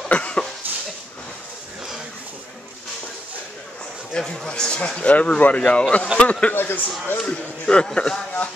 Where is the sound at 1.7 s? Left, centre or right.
Centre.